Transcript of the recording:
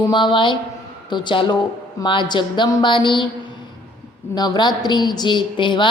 ગુમાવાય. તો ચાલો, મા જગદંબાની નવરાત્રિ જે તહેવાર.